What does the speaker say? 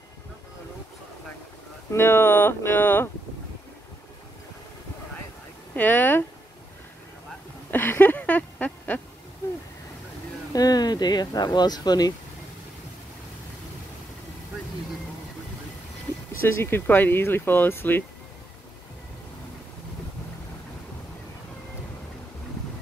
Not with the rope sort of thing. No, no. Yeah. Oh dear, that was funny. He says he could quite easily fall asleep.